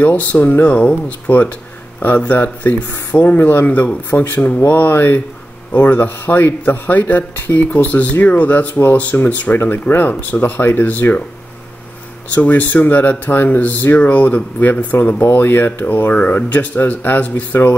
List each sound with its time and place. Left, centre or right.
0.0 s speech: left
12.4 s speech: left